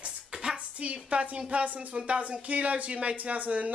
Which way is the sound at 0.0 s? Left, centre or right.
Right.